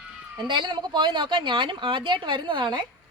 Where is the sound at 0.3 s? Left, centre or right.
Right.